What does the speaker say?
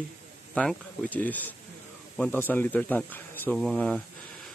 Tank, which is 1,000 liter tank. So mga